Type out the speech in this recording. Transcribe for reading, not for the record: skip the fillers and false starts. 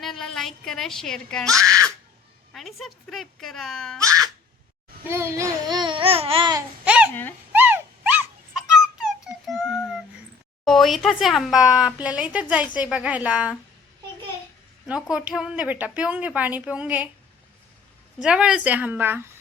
चॅनलला लाईक करा, शेअर करा आणि सबस्क्राईब करा. है ना? हो, इथंच आहे हंबा. आपल्याला इथंच जायचंय बघायला. नको, ठेवून दे बेटा, पिऊन घे पाणी, पिऊन घे. जवळच आहे हंबा.